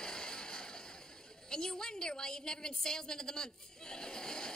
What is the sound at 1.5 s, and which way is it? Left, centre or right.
A woman's voice, left.